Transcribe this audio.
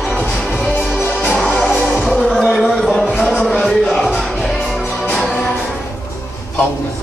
Kommen wir mal die Leute von Casa Candela. Pause.